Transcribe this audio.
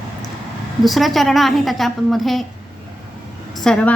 दुसरं चरण आहे त्याच्यामध्ये सर्व.